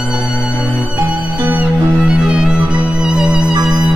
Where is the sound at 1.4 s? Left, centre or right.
Right.